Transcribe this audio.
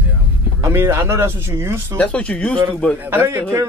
I mean, I know that's what you used to. That's what you used to, but I know your camera.